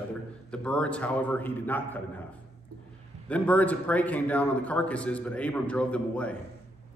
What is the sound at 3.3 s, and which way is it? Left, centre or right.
A man's voice, centre.